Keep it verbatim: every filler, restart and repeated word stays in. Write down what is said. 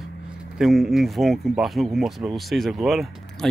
Tem um, um vão aqui embaixo, eu vou mostrar pra vocês agora.